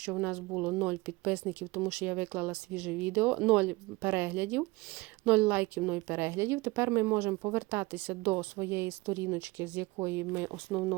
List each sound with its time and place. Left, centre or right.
0.0 s speech: centre
6.2 s speech: right
10.7 s speech: centre